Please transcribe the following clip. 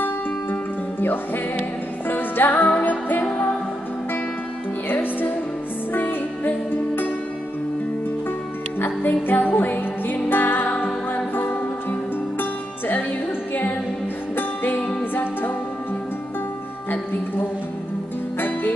Your hair flows down your pillow, you're still sleeping. I think I'll wake you now and hold you, tell you again the things I told you, and behold, I gave.